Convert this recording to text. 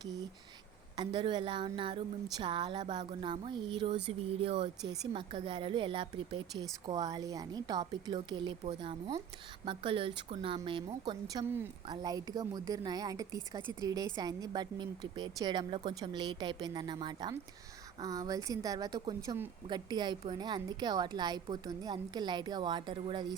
అందరూ ఎలా ఉన్నారు? మేము చాలా బాగున్నాము. ఈరోజు వీడియో వచ్చేసి మక్కగారెలు ఎలా ప్రిపేర్ చేసుకోవాలి అని టాపిక్లోకి వెళ్ళిపోదాము. మక్కలు ఒలుచుకున్నాము మేము, కొంచెం లైట్గా ముదిరినాయి, అంటే తీసుకొచ్చి 3 డేస్ అయింది. బట్ మేము ప్రిపేర్ చేయడంలో కొంచెం లేట్ అయిపోయింది అన్నమాట. వలిసిన తర్వాత కొంచెం గట్టిగా అయిపోయినాయి, అందుకే అట్లా అయిపోతుంది. అందుకే లైట్గా వాటర్ కూడా.